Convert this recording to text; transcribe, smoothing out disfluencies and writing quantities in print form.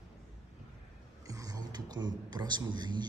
Eu volto com o próximo vídeo.